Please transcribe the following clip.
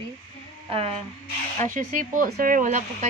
As you see po, sir, wala po kayo.